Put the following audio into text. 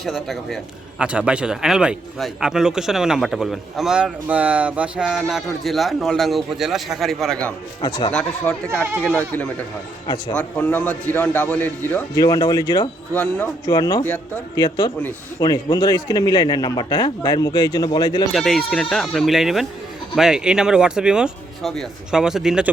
হাজার টাকা ভাইয়া। আচ্ছা, 22,000। আইনাল ভাই, ভাই। আপনার লোকেশন এবং নাম্বারটা বলবেন। আমার বাসা নাটোর জেলা, নলডাঙ্গা উপজেলা, শাঁখারিপাড়া গ্রাম। নাটোর শহর থেকে 8 থেকে 9 কিলোমিটার হয়। আমার phone number 01880 01880 54 54 73 73 19। 19। বন্ধুরা, স্ক্রিনে মিলাই নেন নাম্বারটা। হ্যাঁ, ভাইয়ের মুখে এই জন্য বলাই দিলাম যাতে স্ক্রিনেরটা আপনি মিলাই নেবেন। ভাই, এই নাম্বারে হোয়াটসঅ্যাপ, ইমো সবই আছে। সব আছে, দিনটা।